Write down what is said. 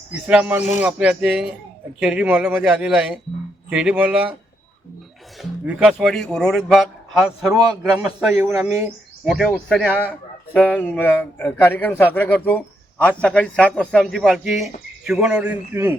तिसरा मान म्हणून आपल्या ते खेरडी मोहल्ल्यामध्ये आलेला आहे. खेरडी मोहल्ला, विकासवाडी, उर्वरित भाग हा सर्व ग्रामस्थ येऊन आम्ही मोठ्या उत्साहाने हा कार्यक्रम साजरा करतो. आज सकाळी 7 वाजता आमची पालखी शिगवणवाडीतून.